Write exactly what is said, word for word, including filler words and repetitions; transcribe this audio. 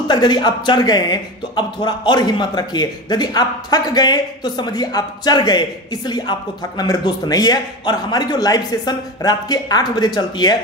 तक यदि आप चढ़ गए हैं तो अब थोड़ा और हिम्मत रखिए। यदि आप थक गए तो समझिए आप चढ़ गए, इसलिए आपको थकना मेरे दोस्त नहीं है। और हमारी जो लाइव सेशन रात के आठ बजे चलती है।